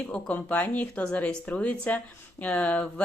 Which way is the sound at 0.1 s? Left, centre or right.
Centre.